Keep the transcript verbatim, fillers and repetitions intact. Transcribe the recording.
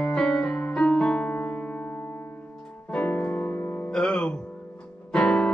Oh.